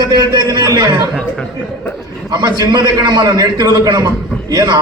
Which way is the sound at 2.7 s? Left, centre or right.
Right.